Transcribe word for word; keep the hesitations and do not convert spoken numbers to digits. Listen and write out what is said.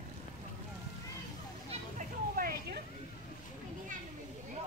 Phải thu về chứ.